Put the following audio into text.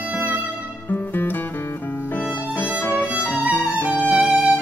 (no speech)